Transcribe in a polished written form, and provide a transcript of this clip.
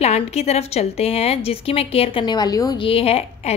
Plant की तरफ चलते हैं जिसकी मैं केयर करने वाली हूँ। ये है।